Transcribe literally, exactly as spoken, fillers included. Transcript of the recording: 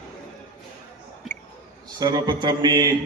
सर्वप्रथम मी.